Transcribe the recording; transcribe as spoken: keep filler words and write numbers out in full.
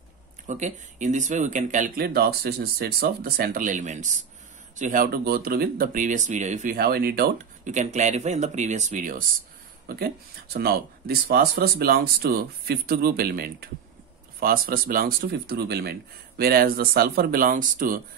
Okay, in this way we can calculate the oxidation states of the central elements. So you have to go through with the previous video. If you have any doubt, you can clarify in the previous videos. Okay, so now this phosphorus belongs to fifth group element. Phosphorus belongs to fifth group element, whereas the sulfur belongs to